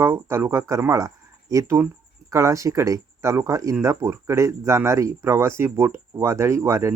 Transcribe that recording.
तालुका करमाळा येथून कळाशीकडे तालुका इंदापूरकडे जाणारी प्रवासी बोट वादळी वाऱ्यांनी.